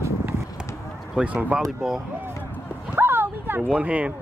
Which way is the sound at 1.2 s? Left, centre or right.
Right.